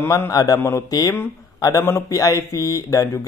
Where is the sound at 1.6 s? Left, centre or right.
Left.